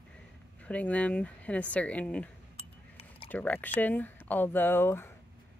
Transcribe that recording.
putting them in a certain direction, although